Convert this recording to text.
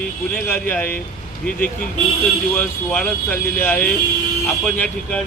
गुन्हेगारी आहे ही देखील दिवसेंदिवस वाढत चाललेली आहे. आपण या ठिकाणी.